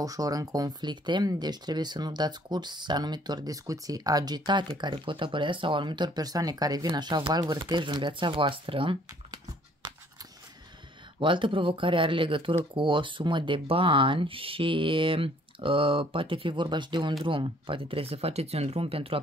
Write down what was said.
Ușor în conflicte, deci trebuie să nu dați curs anumitor discuții agitate care pot apărea sau anumitor persoane care vin așa val vârtej în viața voastră. O altă provocare are legătură cu o sumă de bani și poate fi vorba și de un drum. Poate trebuie să faceți un drum pentru a